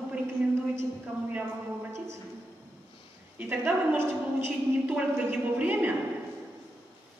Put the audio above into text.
Порекомендуете, к кому я могу обратиться? И тогда вы можете получить не только его время,